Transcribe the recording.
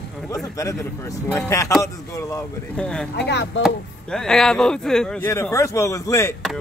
It wasn't better than the first one. I was just going along with it. I got both. I got both too. Yeah, the first one was lit.